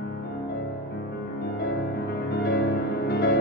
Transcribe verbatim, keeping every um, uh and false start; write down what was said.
(no speech)